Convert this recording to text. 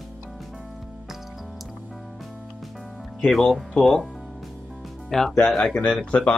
Cable pull. Yeah. That I can then clip on.